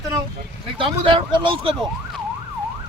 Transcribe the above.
నీకు దమ్ము దేవుడు కొరలో చూసుకోపో.